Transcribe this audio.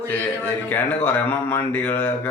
ഇരിക്കാണ്ട് കൊറേ മണ്ടികളൊക്കെ.